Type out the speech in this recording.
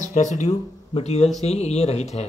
Residue material से ये रहित है।